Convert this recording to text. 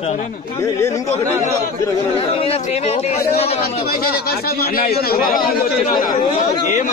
నేను ఇంకొకటి. ఏం.